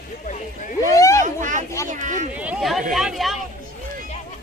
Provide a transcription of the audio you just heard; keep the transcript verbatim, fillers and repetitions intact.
หนึ่งสองสามสี่ห้าเดี๋ยวเดี๋ยวเดี๋ยว